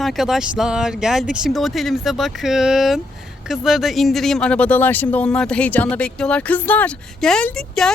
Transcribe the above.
Arkadaşlar, geldik şimdi otelimize, bakın. Kızları da indireyim, arabadalar şimdi, onlar da heyecanla bekliyorlar. Kızlar, geldik.